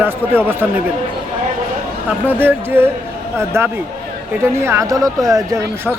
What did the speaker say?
রাজপথে অবস্থান নেবেন। আপনাদের যে দাবি, এটা নিয়ে আদালত সরকার।